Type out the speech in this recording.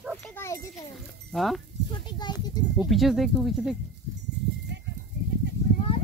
छोटे गाय की तरह। हाँ? छोटे गाय की तरह। वो पीछे से देख, तू पीछे देख।